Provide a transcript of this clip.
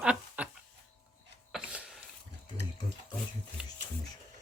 이빨 빠지게 되게 전이죠.